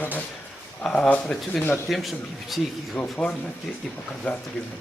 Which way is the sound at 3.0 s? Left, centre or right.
Left.